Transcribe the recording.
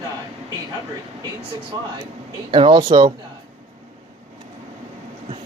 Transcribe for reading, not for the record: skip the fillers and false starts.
800-865-89. And also,